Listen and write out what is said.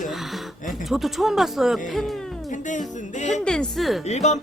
저도 처음 봤어요. 예. 팬댄스인데 팬댄스. 일반.